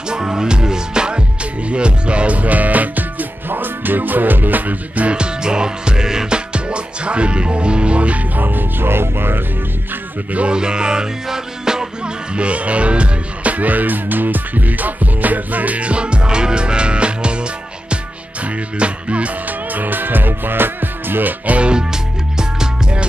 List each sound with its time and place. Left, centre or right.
0.1 s music: centre; by 5.1 s right
5.1 s music: right
8.4 s music: right
10.5 s music: right
12.4 s music: right
19.7 s music: right
21.5 s music: right